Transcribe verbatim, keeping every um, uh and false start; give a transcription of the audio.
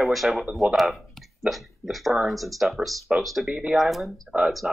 I wish I w- well the the the ferns and stuff are supposed to be the island. Uh, it's not.